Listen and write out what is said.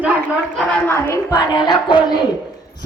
झाडलोट करा मारीन पाण्याला कोली.